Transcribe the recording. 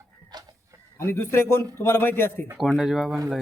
आणि दुसरे कोण तुम्हाला माहिती असतील? कोंडाजी बाबांना.